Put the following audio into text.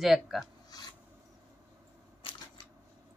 Jack का।